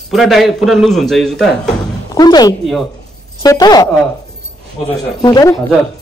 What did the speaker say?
पुरा टाइट, पुरा लुज हुन्छ यो जुत्ता। कुन चाहिँ? यो। सेतो? हुँदैन। हजुर।